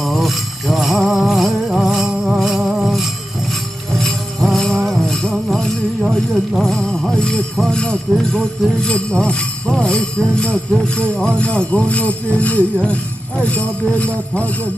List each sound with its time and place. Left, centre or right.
0.0 s a sound: centre
4.0 s music: centre
7.6 s speech: centre